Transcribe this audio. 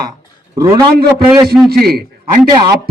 రుణాంధ్రప్రదేశ్ నుంచి అంటే.